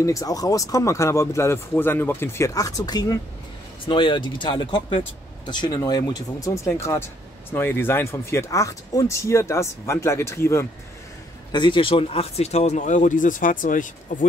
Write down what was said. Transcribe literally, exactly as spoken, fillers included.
Demnächst auch rauskommen. Man kann aber mittlerweile froh sein, überhaupt den Fiat acht zu kriegen. Das neue digitale Cockpit, das schöne neue Multifunktionslenkrad, das neue Design vom Fiat acht und hier das Wandlergetriebe. Da seht ihr schon achtzigtausend Euro dieses Fahrzeug, obwohl